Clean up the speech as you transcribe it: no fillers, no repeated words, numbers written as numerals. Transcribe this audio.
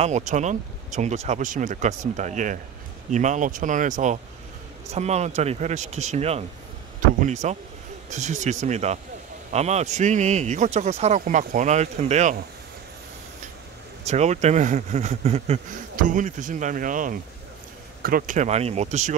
15,000원 정도 잡으시면 될 것 같습니다. 예, 25,000원에서 30,000원짜리 회를 시키시면 두 분이서 드실 수 있습니다. 아마 주인이 이것저것 사라고 막 권할 텐데요. 제가 볼 때는 두 분이 드신다면 그렇게 많이 못 드시고.